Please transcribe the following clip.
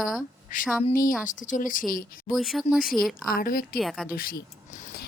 সামনেই আসতে চলেছে বৈশাখ মাসের আরও একটি একাদশী।